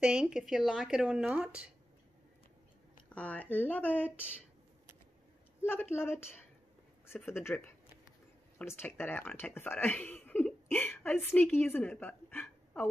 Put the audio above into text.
Think if you like it or not. I love it. Love it, love it. Except for the drip. I'll just take that out when I take the photo. It's sneaky, isn't it? But oh.